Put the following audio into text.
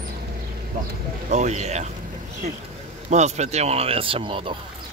Oh yeah. Ma aspettiamo la messa in moto.